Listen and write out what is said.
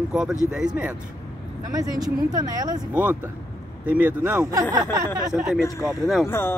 Cobra de 10 metros. Não, mas a gente monta nelas e... Monta? Tem medo não? Você não tem medo de cobra não? Não.